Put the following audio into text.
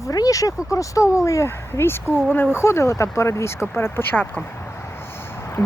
Раніше їх використовували війську, вони виходили там перед військом, перед початком.